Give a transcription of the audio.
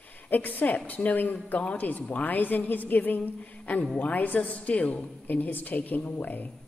Accept knowing God is wise in his giving and wiser still in his taking away.